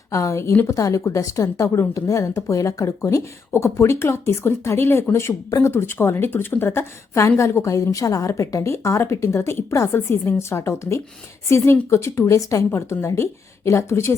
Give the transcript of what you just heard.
ఇనుప తాలూకు డస్ట్ అంతా కూడా ఉంటుంది, అదంతా పోయేలా కడుక్కొని ఒక పొడి క్లాత్ తీసుకొని తడి లేకుండా శుభ్రంగా తుడుచుకోవాలండి. తుడుచుకున్న తర్వాత ఫ్యాన్ గాలికి ఒక 5 నిమిషాలు ఆరపెట్టండి. ఆరపెట్టిన తర్వాత ఇప్పుడు అసలు సీజనింగ్ స్టార్ట్ అవుతుంది. సీజనింగ్కి వచ్చి 2 డేస్ టైం పడుతుందండి. ఇలా తుడిచే.